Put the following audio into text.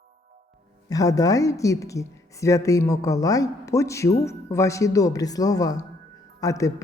Гадаю, дітки, святий Миколай почув ваші добрі слова. А тепер